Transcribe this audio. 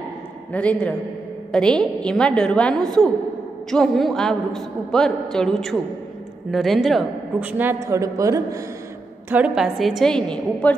નરેન્દ્ર: અરે, એમાં ડરવાનું શું? જો, હું આ વૃક્ષ ઉપર ચડું છું. નરેન્દ્ર વૃક્ષના થડ પાસે જઈને ઉપર.